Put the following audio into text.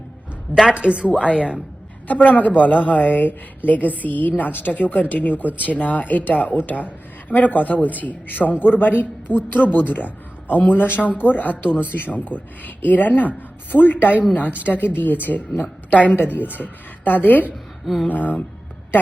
That is who I am. তারপর আমাকে বলা হয় লেগেসি, নাচটাকেও কন্টিনিউ করছে না, এটা ওটা। আমি একটা কথা বলছি, শঙ্কর বাড়ির পুত্র বধূরা অমলা শঙ্কর আর তনুশ্রী শঙ্কর, এরা না ফুল টাইম নাচটাকে দিয়েছে, টাইমটা দিয়েছে তাদের।